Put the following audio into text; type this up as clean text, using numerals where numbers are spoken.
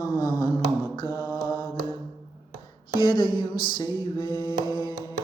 நான் உமக்காக எதையும் செய்வேன்.